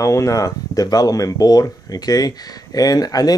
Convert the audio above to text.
own development board, okay, and